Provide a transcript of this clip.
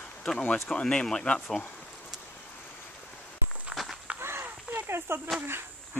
Don't know why it's got a name like that for. Jaka jest ta droga?